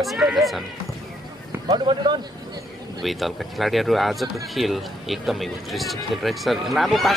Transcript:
गरेका छन् दुवै दलका खेलाडीहरू। आजको खेल एकदमै उत्कृष्ट खेल रहेको छ। लामो पास।